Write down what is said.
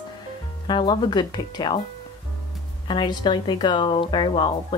And I love a good pigtail. And I just feel like they go very well with